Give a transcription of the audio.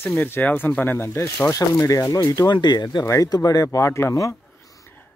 మీరు చేయాల్సిన పని ఏంటంటే సోషల్ మీడియాలో ఇటువంటి అయితే రైతు పడే పాటలను.